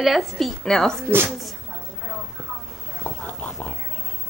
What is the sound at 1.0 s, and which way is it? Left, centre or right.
Speech, right.